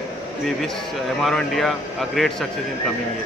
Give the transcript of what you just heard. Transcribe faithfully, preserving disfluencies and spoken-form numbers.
We wish M R O India a great success in coming years.